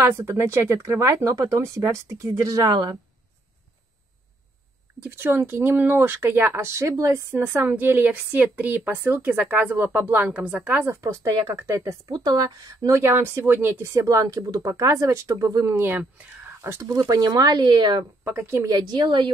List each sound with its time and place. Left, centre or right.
0.0 s speech: right
5.1 s speech: right
7.3 s a woman's voice: right
11.0 s speech: right
12.1 s speech: right
13.8 s speech: right
15.7 s a woman's voice: right
16.6 s speech: right
18.2 s speech: right
18.7 s a woman's voice: right